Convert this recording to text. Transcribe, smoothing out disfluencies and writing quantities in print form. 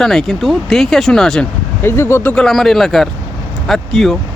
নাই, কিন্তু দেখে শুনে আসেন। এই যে গতকাল আমার এলাকার আত্মীয়।